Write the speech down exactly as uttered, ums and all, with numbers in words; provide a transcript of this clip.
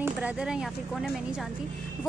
Brother हैं या फिर कौन है मैं नहीं जानती। वो।